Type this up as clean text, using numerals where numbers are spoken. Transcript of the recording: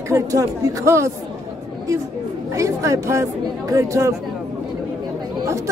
Grade 12 because if I pass grade 12 after.